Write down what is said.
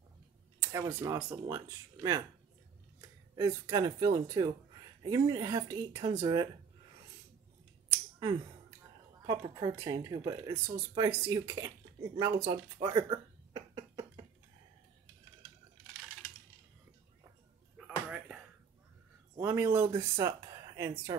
That was an awesome lunch. Man, it's kind of filling too. I didn't have to eat tons of it. Proper protein too, but it's so spicy you can't. Your mouth's on fire. All right. Let me load this up and start.